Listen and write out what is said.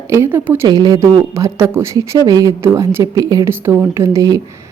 ఏ తప్పు చేయలేదు, భర్తకు శిక్ష వేయొద్దు అని చెప్పి ఏడుస్తూ ఉంటుంది.